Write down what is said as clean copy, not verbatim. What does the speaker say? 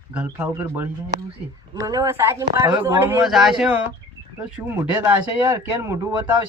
ગલફા ઉપર બળી જાય એવું છે. મને હવે સાચી પાડું. હવે ગોમમાં જાશે તો શું મોઢે જાશે યાર? કેન મોઢું બતાવશે?